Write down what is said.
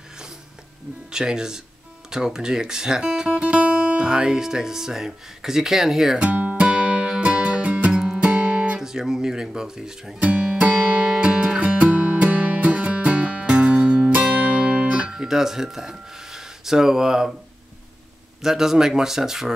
Changes to open G, except the high E stays the same. Because you can hear this, you're muting both E strings. He does hit that. So that doesn't make much sense for